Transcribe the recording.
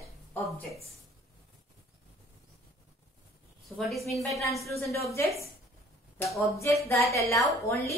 Objects. So what is meant by translucent objects? The objects that allow only